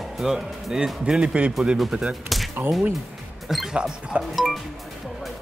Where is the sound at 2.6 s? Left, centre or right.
Right.